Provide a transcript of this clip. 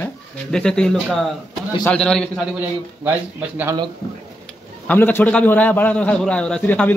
देख सकते हैं इन लोग का। इस साल जनवरी में इसकी शादी हो जाएगी गाइस, बच गए हम लोग। हम लोग का छोटे का भी हो रहा है, बड़ा का हो रहा है, सिर्फ हम।